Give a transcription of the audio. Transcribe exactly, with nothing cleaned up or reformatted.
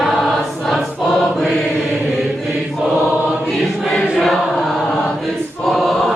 Яслах сповитий, поміж меджати.